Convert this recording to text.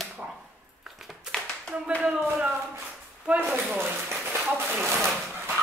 Qua. Non vedo l'ora. Poi ho preso.